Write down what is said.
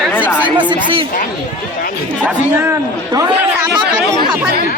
14 มา 14 ขอทีมงาน 13 มา 1,000 ค่ะ 1,000